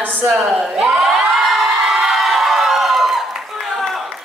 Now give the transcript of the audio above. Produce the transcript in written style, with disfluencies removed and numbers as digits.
社。